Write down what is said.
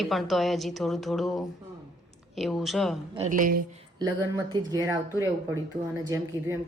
પણ તોય હજી થોડું થોડું એવું છે, એટલે લગ્નમાંથી જ ઘેર આવતું રહેવું પડ્યું હતું અને જેમ કીધું એમ.